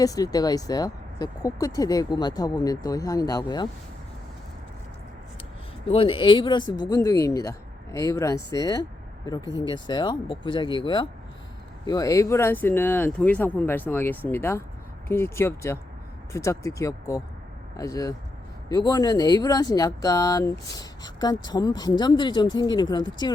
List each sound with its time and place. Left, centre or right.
0.0 s speech: centre
5.9 s speech: left